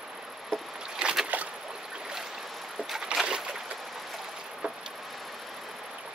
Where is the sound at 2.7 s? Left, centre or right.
Centre.